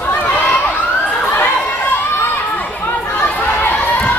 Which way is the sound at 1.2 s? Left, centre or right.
Left.